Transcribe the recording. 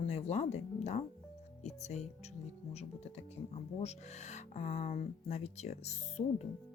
Влади, да? І цей чоловік може бути таким, або ж навіть суду.